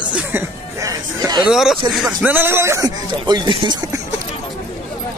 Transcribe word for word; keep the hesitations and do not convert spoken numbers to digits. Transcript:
र' र' नालागे नालागे।